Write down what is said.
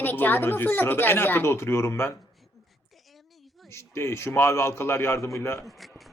Bulalım Kağıdı mı önce. Sırada en arkada fırlatacağız yani? oturuyorum ben. İşte şu mavi halkalar yardımıyla.